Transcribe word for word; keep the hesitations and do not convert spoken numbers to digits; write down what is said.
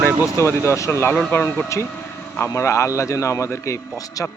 এই বস্তুবাদী দর্শন লালন পালন করছি। আমরা আল্লাহ যেন আমাদেরকে এই পশ্চাৎ।